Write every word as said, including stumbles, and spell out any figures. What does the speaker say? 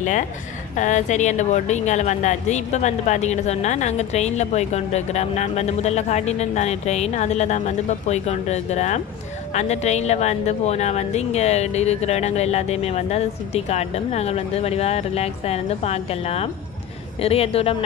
இல்லை. சரி என்று போட்டு இங்கால வந்தாச்சு. இப்போ வந்து பார்த்தீங்கன்னு சொன்னால் நாங்கள் ட்ரெயினில் போய் கொண்டிருக்கிறோம். நான் வந்து முதல்ல காட்டினேன் தானே ட்ரெயின், அதில் தான் வந்து இப்போ போய் கொண்டிருக்கிறோம். அந்த ட்ரெயினில் வந்து போனால் வந்து இங்கே இருக்கிற இடங்கள் எல்லாத்தையுமே வந்து அதை சுற்றி காட்டும். நாங்கள் வந்து வடிவாக ரிலாக்ஸாக இருந்து பார்க்கலாம். நிறைய தூரம்.